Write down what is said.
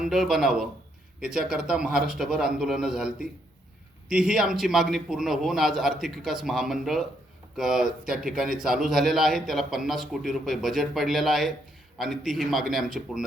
मंडळ बनावं याच्याकरता महाराष्ट्रभर आंदोलनं झाली. तीही आमची मागणी पूर्ण होऊन आज आर्थिक विकास महामंडळ त्या ठिकाणी चालू झालेलं आहे. त्याला 50 कोटी रुपये बजेट पडलेलं आहे आणि तीही मागणी आमची पूर्ण.